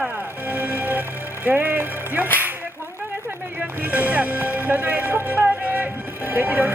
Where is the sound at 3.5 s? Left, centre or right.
Right.